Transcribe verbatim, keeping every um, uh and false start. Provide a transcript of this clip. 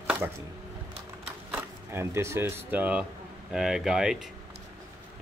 Button. And this is the uh, guide.